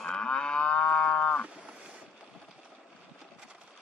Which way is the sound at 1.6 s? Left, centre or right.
Right.